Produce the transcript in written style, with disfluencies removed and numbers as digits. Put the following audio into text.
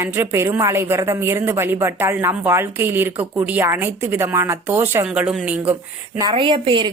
அன்று பெருமாளை விரதம் இருந்து வழிபட்டால் நம் வாழ்க்கையில் இருக்கக்கூடிய அனைத்து விதமான தோஷங்களும் நீங்கும். நிறைய பேருக்கு.